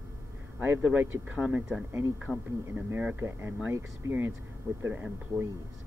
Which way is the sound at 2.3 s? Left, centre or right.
Centre.